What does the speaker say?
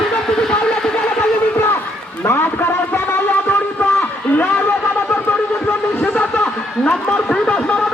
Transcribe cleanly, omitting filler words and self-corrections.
तुझी पाहिल्या ठिकाणी पाहिजे मित्रा. नाद करायचा नाही या जोडीचा. या वेगानं जर जोडी घेतली, निश्चितच नंबर फीट असणारा.